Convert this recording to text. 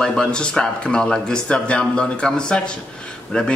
Like button, subscribe, comment all that good stuff down below in the comment section. With that being